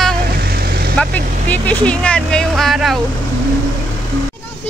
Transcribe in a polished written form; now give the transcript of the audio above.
Mapigpipishingan ngayong araw.